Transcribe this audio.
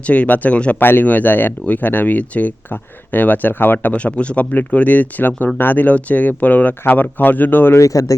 হচ্ছে বাচ্চাগুলো সব পাইলিং হয়ে যায়। অ্যান্ড ওইখানে আমি হচ্ছে বাচ্চার খাবার টাবার সব কিছু কমপ্লিট করে দিয়ে দিচ্ছিলাম, কারণ না দিলে হচ্ছে পরে ওরা খাবার খাওয়ার জন্য হলো এখান থেকে।